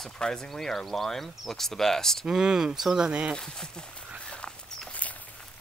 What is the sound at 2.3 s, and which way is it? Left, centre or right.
Speech, centre.